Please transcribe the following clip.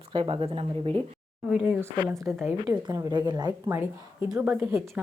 Subscribe ಆಗೋದನ್ನು ಮರಿಬೇಡಿ. Video useful ಅನ್ಸುತ್ತೆ, ದಯವಿಟ್ಟು ಇವತ್ತಿನ ವಿಡಿಯೋಗೆ ಲೈಕ್ ಮಾಡಿ. ಇದ್ರ ಬಗ್ಗೆ ಹೆಚ್ಚಿನ.